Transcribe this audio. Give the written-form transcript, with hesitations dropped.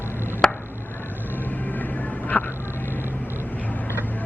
Ha.